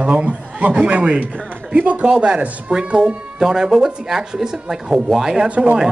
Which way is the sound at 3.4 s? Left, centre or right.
Centre.